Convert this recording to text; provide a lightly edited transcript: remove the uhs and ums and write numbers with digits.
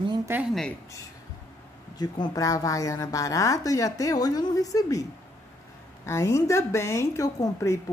Minha internet. De comprar Havaiana barata e até hoje eu não recebi. Ainda bem que eu comprei por